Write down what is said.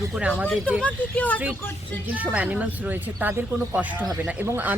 করে আমাদের যে স্ট্রিট যেসব অ্যানিমালস রয়েছে তাদের কোনো কষ্ট হবে না। এবং।